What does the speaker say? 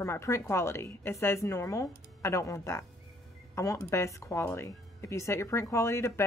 For my print quality, it says normal. I don't want that. I want best quality. If you set your print quality to